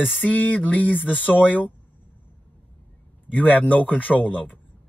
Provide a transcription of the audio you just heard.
The seed leaves the soil, you have no control over it.